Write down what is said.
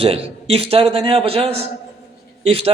Güzel. İftarı da ne yapacağız? İftar.